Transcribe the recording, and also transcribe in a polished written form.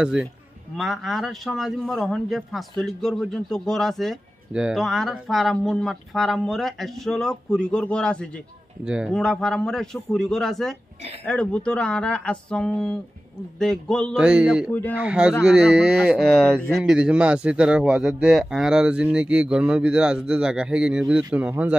Asé. Ma añárar somazor more ehón ze 45 gór foijjonto gór asé. Ze. Toh añárar fara mon mat, fara more 120 gór gór asé ze. Ze. Guñça fara more 120 gór asé. Ér bútore añárar assong de gór loi. Toi hás gorí, zin bidecót asé, ítarar hoó zadde, añárar zin niki gór bútore asé de zaga, héginir bútottu ehón.